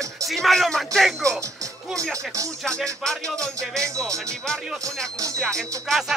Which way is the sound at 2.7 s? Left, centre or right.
Centre.